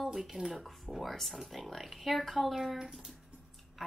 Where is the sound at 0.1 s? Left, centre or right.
Centre.